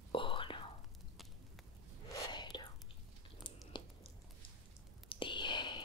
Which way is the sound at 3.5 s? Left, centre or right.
Centre.